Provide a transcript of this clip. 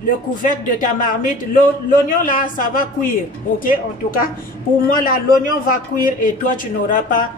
Le couvercle de ta marmite, l'oignon là, ça va cuire, ok? En tout cas, pour moi là, l'oignon va cuire et toi, tu n'auras pas.